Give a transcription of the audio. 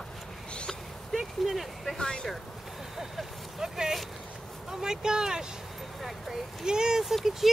6 minutes behind her. Okay. Oh my gosh. Isn't that crazy? Yes, look at you.